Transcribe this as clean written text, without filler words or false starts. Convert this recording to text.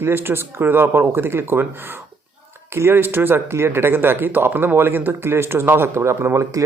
Clear storage করে দেওয়ার পর ওকেতে ক্লিক করবেন। ক্লিয়ার স্টোরেজ আর ক্লিয়ার ডেটা কিন্তু একই। তো আপনাদের মোবাইলে কিন্তু ক্লিয়ার স্টোরেজ নাও থাকতে পারে, আপনাদের মোবাইলে ক্লিয়ার।